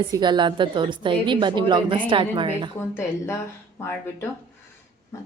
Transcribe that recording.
ಸಿಗಲ್ಲ ಅಂತ ತೋರಿಸ್ತಾ ಇದ್ವಿ. ಬನ್ನಿ, ವ್ಲಾಗ್ನ ಸ್ಟಾರ್ಟ್ ಮಾಡೋಣ. ಬೇಕು ಅಂತ ಎಲ್ಲ ಮಾಡಿಬಿಟ್ಟು.